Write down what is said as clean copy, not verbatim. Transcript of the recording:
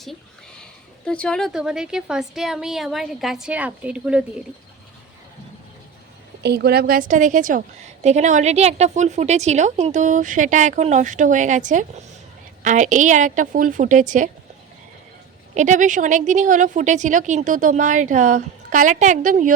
তো চলো তোমাদেরকে ফার্স্টে আমি আমার গাছের আপডেটগুলো দিয়ে দিই। এই গোলাপ গাছটা দেখেছো? তো এখানে অলরেডি একটা ফুল ফুটেছিল, কিন্তু সেটা এখন নষ্ট হয়ে গেছে। আর এই আর একটা ফুল ফুটেছে, এটা বেশ অনেক দিনই হলো ফুটেছিল, কিন্তু তোমার কালারটা একদম।